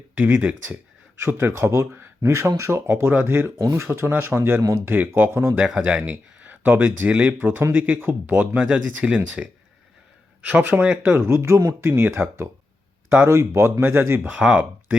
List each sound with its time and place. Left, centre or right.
0.2 s speech: right
5.7 s speech: right
13.2 s speech: right
14.5 s speech: right